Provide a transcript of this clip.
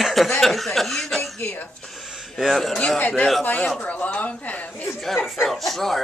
That is a unique gift. Yeah. You've had that planned for a long time. I kind of felt sorry.